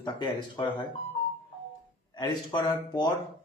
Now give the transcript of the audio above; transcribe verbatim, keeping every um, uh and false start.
তাকে অ্যারেস্ট করা হয়। অ্যারেস্ট করার পর।